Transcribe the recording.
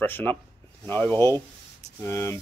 Freshen up and overhaul.